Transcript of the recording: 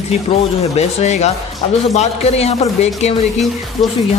3 Pro जो है best रहेगा। अब दोस्तों बात करें यहाँ पर बैक कैमरे की, दोस्तों।